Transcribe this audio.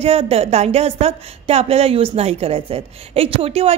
ज्या दांड्या असतात त्या आपल्याला यूज नाही करायच्या आहेत. एक छोटी वाटी.